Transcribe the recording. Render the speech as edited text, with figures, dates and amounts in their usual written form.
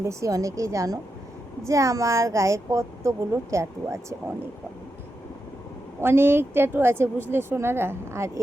বেশি অনেকেই জানো যে আমার গায়ে কতগুলো ট্যাটু আছে, অনেক অনেক অনেক ট্যাটু আছে, বুঝলে সোনারা। আর।